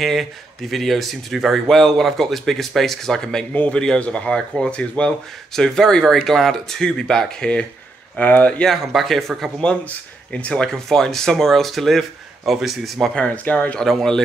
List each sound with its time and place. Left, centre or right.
0.0 s speech: centre
8.2 s speech: left
8.6 s speech: centre
9.6 s speech: centre
13.1 s speech: left
13.7 s speech: centre